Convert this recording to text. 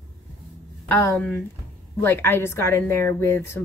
Like I just got in there with some